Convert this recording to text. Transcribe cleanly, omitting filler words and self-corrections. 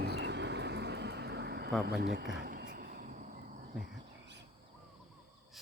ภาพบรรยากาศ นะครับ